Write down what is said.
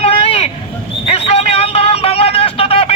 ইসলামী আন্দোলন বাংলাদেশ তথা।